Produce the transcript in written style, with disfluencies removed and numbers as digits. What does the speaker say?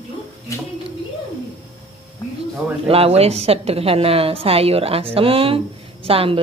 Lawe sederhana, sayur asem, sambel.